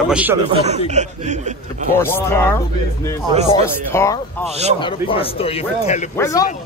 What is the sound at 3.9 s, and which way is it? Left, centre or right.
Speech, centre.